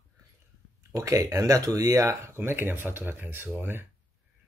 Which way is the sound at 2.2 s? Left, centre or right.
Right.